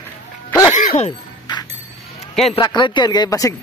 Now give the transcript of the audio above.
Ken, track red Ken, kay basig.